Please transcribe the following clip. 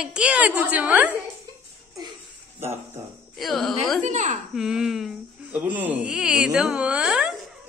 কি হচ্ছে মা? ডাক্তার। দেখছি না। হুম। বুনু। এটা মা।